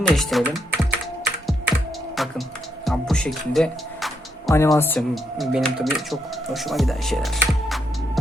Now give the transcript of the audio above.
Değiştirelim. Bakın ya bu şekilde animasyon benim tabii çok hoşuma giden şeyler.